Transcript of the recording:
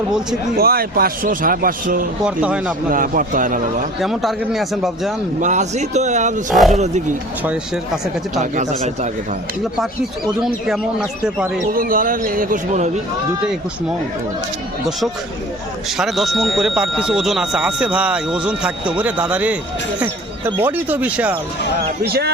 বলছে কি? কয় 500, 550। পড়তে হয় না আপনাদের? না, পড়তে হয় না বাবা। কেমন টার্গেট নিয়ে আসেন বাবজান? মাছই তো আর 600-র দিকে। 600-এর কাছাকাছি টার্গেট আছে। কাছাকাছি টার্গেট হয়। এগুলো পার পিস ওজন কেমন আসতে পারে? ওজন ধরেন 21 মন হবে। দুটো 21 মন। দর্শক, 10.5 মন করে পার পিস ওজন আছে। আছে ভাই, ওজন থাকতে ওরে দাদা রে, বডি তো বিশাল। বিশাল।